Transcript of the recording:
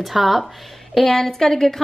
Top, and it's got a good